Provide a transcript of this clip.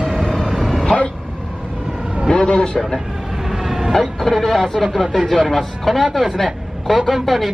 はい、平等でしたよね。はい、これでアスロックの展示終わります。この後ですね、コーカンパニー。